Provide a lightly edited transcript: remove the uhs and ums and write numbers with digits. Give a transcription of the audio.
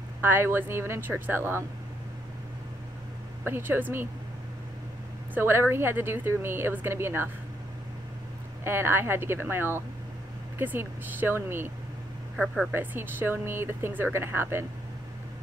I wasn't even in church that long. But he chose me. So whatever he had to do through me, it was going to be enough. And I had to give it my all. Because he'd shown me her purpose. He'd shown me the things that were going to happen.